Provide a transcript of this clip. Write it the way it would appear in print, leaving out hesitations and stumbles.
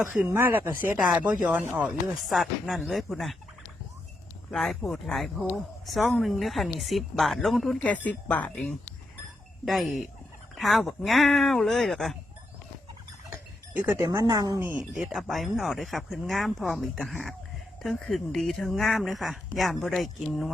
ขึ้นมาแล้วก็เสียดายบ่ย้อนออกอยู่ ก็ซัดนั่นเลยพุ้นน่ะ หลายโพดหลายโพ ซองหนึ่งเด้อค่ะนี่ 10 บาท ลงทุนแค่ 10 บาทเอง ได้เท้าบักยาวเลย แล้วก็อิ๋วก็แต่มานั่งนี่ เด็ดเอาใบมันออกเลยค่ะ เพิ่นงามพร้อมอีกต่างหาก เทิงขึ้นดีเทิงงามเลยค่ะ ย้านบ่ได้กินหน่วย